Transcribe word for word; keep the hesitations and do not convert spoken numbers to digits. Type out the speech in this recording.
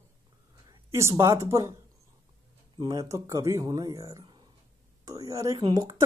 इस बात पर मैं तो कवि हूं ना यार, तो यार एक मुक्त।